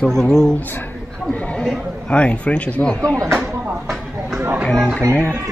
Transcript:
All the rules. Hi, in French as well. And in Khmer.